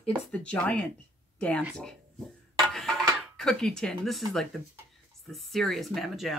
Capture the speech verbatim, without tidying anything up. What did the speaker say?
It's the giant Dansk cookie tin. This is like the, it's the serious mamma jam.